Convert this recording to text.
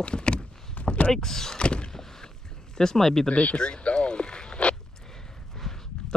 Yikes. This might be the biggest. Straight down.